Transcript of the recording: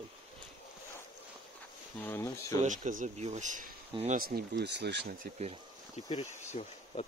Ну все. Флешка забилась. Нас не будет слышно теперь. Теперь все.